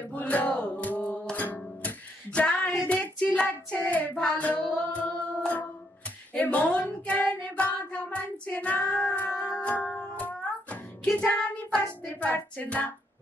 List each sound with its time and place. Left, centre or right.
0.1 s music: centre
3.3 s hands: centre
4.4 s singing: centre
7.5 s child singing: centre
9.3 s music: centre
11.1 s child singing: centre
12.0 s hands: centre